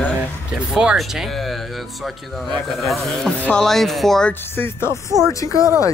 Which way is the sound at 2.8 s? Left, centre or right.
Centre.